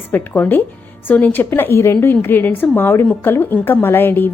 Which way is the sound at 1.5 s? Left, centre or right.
Left.